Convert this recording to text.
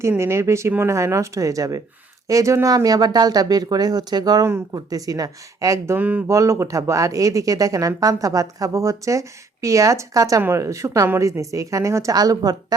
3 দিনের বেশি মনে হয় নষ্ট হয়ে যাবে। এই জন্য আমি আবার ডালটা বের করে হচ্ছে গরম করতেছি না, একদম বল্লক উঠাবো। আর এইদিকে দেখেন আমি পান্তা ভাত খাবো হচ্ছে পেঁয়াজ, শুকনা মরিচ নিছি, এখানে হচ্ছে আলু ভর্তা।